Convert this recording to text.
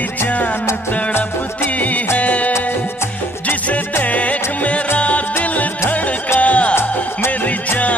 जान तड़पती है, जिसे देख मेरा दिल धड़का, मेरी जान।